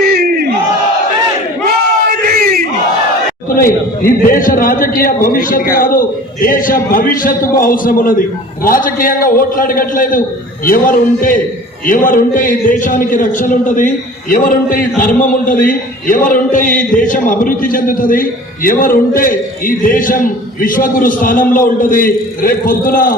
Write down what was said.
ఈ దేశ రాజకీయ భవిష్యత్తు కాదు, దేశ భవిష్యత్తుకు అవసరం ఉన్నది. రాజకీయంగా ఓట్లు అడగట్లేదు. ఎవరుంటే ఈ దేశానికి రక్షణ ఉంటది, ఎవరుంటే ఈ ధర్మం ఉంటది, ఎవరుంటే ఈ దేశం అభివృద్ధి చెందుతుంది, ఎవరుంటే ఈ దేశం విశ్వగురు స్థానంలో ఉంటది. రేపు పొద్దున.